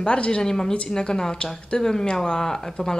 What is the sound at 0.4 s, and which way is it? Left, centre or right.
A man's voice, left.